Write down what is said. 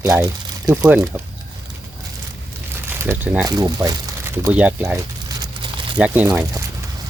หลายคือเฟิร์นครับ ลักษณะรูปใบถือว่ายักหลาย ยักหน่อยๆครับ